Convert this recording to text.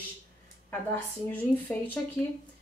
Cadarcinhos de enfeite aqui.